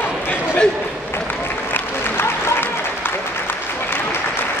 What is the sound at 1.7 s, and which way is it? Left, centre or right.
Applause, left.